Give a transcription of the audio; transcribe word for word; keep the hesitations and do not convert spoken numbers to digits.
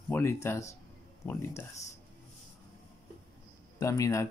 Bolitas, bolitas. También